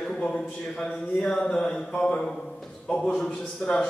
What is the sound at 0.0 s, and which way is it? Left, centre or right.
A man's voice, centre.